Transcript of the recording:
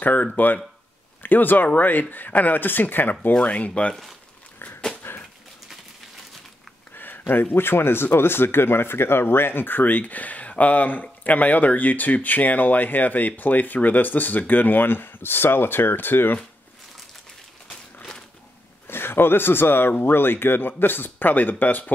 Card, but it was all right. I don't know, it just seemed kind of boring, but... All right, which one is... Oh, this is a good one. I forget. Rattenkrieg. On my other YouTube channel, I have a playthrough of this. This is a good one. Solitaire, too. Oh, this is a really good one. This is probably the best